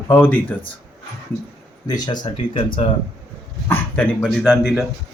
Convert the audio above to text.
अल्पावधीतच देशासाठी त्यांनी बलिदान दिलं.